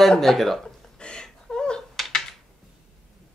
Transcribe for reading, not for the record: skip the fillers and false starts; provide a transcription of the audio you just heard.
んねえけど。